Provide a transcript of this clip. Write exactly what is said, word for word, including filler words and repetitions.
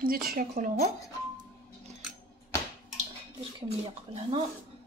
نزيد شوية colorant، ندير كمية قبل هنا.